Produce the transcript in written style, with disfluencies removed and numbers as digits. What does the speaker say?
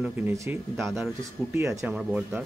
কিনেছি। দাদার হচ্ছে স্কুটি আছে, আমার বড়দার।